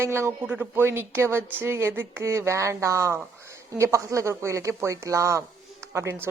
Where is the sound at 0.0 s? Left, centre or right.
Right.